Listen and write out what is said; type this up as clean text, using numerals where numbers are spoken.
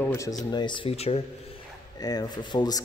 Which is a nice feature. And for full disclosure,